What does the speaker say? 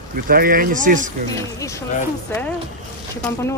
Kryetarja e njësisë. Si ish mësuese që kam punuar.